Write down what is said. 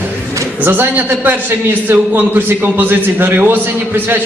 За зайняте перше місце у конкурсі композицій «Дари осені», присвячений.